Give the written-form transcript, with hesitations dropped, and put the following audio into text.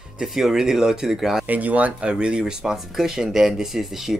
To feel really low to the ground and you want a really responsive cushion, then this is the shoe.